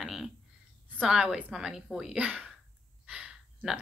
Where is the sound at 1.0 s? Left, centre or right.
Centre.